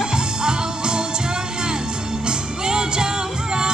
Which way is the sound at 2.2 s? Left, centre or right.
Right.